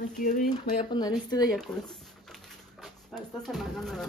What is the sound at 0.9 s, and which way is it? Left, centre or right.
Speech, centre.